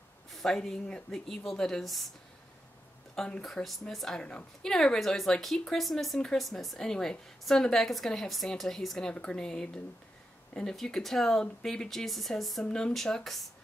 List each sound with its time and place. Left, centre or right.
0.3 s a woman's voice: centre
3.2 s a woman's voice: centre
3.6 s a woman's voice: centre
3.9 s a woman's voice: centre
4.2 s a woman's voice: centre
4.6 s a woman's voice: centre
12.6 s a woman's voice: centre